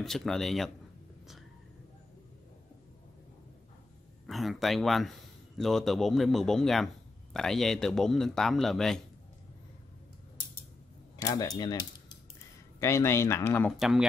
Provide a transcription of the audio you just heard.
Xuất nội địa Nhật. Hàng Taiwan, lô từ 4 đến 14 gram, tải dây từ 4 đến 8 lb. Khá đẹp nha anh em. Cây này nặng là 100 g.